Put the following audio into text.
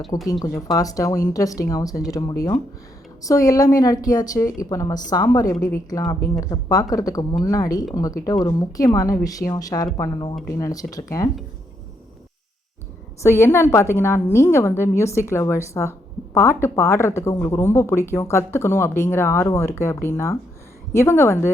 Cooking கொஞ்சம் ஃபாஸ்ட்டாகவும் இன்ட்ரெஸ்டிங்காகவும் செஞ்சிட முடியும். ஸோ எல்லாமே நறுக்கியாச்சு. இப்போ நம்ம சாம்பார் எப்படி வைக்கலாம் அப்படிங்கிறத பார்க்குறதுக்கு முன்னாடி உங்ககிட்ட ஒரு முக்கியமான விஷயம் ஷேர் பண்ணணும் அப்படின்னு நினச்சிட்ருக்கேன். ஸோ என்னன்னு பார்த்தீங்கன்னா, நீங்கள் வந்து மியூசிக் லவ்வர்ஸாக பாட்டு பாடுறதுக்கு உங்களுக்கு ரொம்ப பிடிக்கும், கற்றுக்கணும் அப்படிங்கிற ஆர்வம் இருக்குது அப்படின்னா, இவங்க வந்து